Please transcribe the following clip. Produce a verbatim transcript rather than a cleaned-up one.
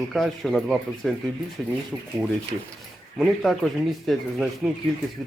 Білка, що на два відсотки більше, ніж у курячих. Вони також містять значну кількість.